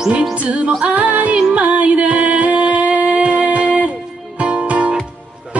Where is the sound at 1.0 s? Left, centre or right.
Right.